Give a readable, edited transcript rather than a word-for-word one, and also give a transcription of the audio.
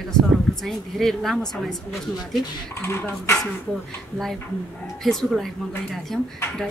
सरहरू चाहिँ धेरै लामो समयसम्म बस्नुभएको थियो। हामी बाबु कृष्णको लाइभ फेसबुक लाइभमा गइरहेको थियौँ र।